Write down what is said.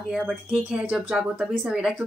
गया, बट ठीक है, जब जागो तभी सवेरा।